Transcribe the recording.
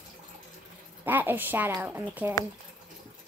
That is Shadow and the kitten.